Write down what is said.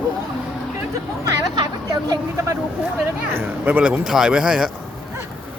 คือจุดมุ่งหมายมาขายก๋วยเตี๋ยวเข่งนี่จะมาดูพลุเลยนะเนี่ย ไม่เป็นไรผมถ่ายไว้ให้ฮะ